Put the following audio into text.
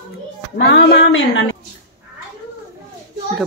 మా మేం. ఇంకా.